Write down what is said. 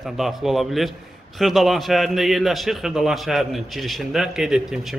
Daxil ola bilir. Xırdalan şəhərində yerləşir. Xırdalan şəhərinin girişində qeyd etdiyim kimi.